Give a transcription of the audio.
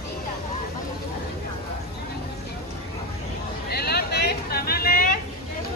Elotes, tamales.